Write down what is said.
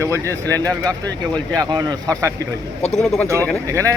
কেউ বলছে cylinder burst হয়েছে, কেউ বলছে এখন শর্ট সার্কিট হয়েছে। কতগুলো দোকান ছিল এখানে? এখানে।